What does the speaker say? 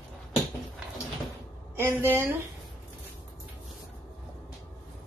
And then